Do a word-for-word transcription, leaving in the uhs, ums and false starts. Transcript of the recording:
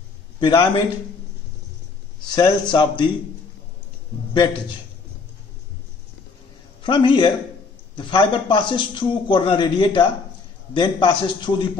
Pyramid cells of the Betz. From here, the fiber passes through corona radiata, then passes through the